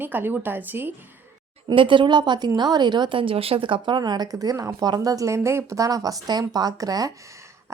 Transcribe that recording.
கழுவி விட்டாச்சு. இந்த திருவிழா பார்த்திங்கன்னா ஒரு 25 வருஷத்துக்கு அப்புறம் நடக்குது. நான் பிறந்ததுலேருந்தே இப்போ தான் நான் ஃபஸ்ட் டைம் பார்க்குறேன்.